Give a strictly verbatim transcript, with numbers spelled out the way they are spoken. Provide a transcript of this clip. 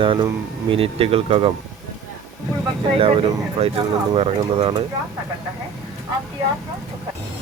ഏതാനും മിനിറ്റുകൾക്കകം എല്ലാവരും ഫ്ലൈറ്റിൽ നിന്നും ഇറങ്ങുന്നതാണ്. प्रार्थना करता है आपकी यात्रा सुखद।